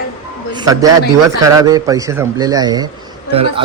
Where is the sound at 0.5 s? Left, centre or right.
Centre.